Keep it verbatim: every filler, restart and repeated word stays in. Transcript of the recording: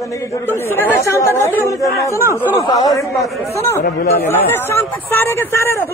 तुम सुबह से शाम तक रोक लो। सुनो सुनो सुनो, तुम सुबह से शाम तक सारे के सारे रोक।